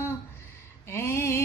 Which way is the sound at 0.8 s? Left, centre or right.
Left.